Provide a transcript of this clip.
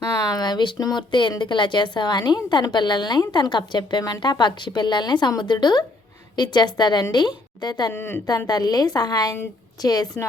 విష్ణుమూర్తి ఎందుకు ఇలా చేసావని తన పిల్లల్ని తనకు అప్పచెప్పేమంటే ఆ పక్షి పిల్లల్ని సముద్రుడు ఇచ్చేస్తాడండి. అయితే తన తల్లి సహాయం చేసిన.